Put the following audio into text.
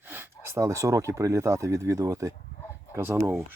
Стали сороки прилітати, відвідувати Казанову.